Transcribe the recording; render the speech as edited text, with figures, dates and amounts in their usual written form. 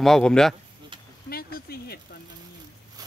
เว้าผมเด้อ แม่คือสิเห็ดตอนกลางคืน